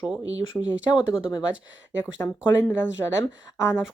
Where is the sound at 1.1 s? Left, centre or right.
Centre.